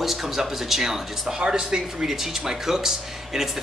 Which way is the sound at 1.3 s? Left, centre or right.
Right.